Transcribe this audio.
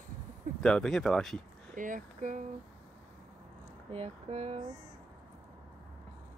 To je ale pěkně peláší. Jako jo.